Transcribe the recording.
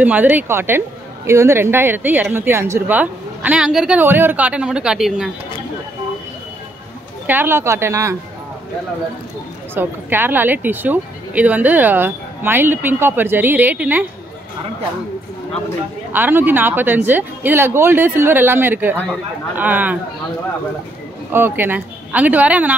இது மதுரை காட்டன். இது வந்து 2205 ரூபா. ஆனால் அங்கே இருக்க அந்த ஒரே ஒரு காட்டனை மட்டும் காட்டிடுங்க. கேரளா காட்டனா? So கேரளாலே tissue. இது வந்து mild pink copper zari. ரேட்டுன்னு 645. இதில் கோல்டு சில்வர் எல்லாமே இருக்குது. ஆ ஓகேண்ணே, அங்கிட்டு வரேன். அந்த.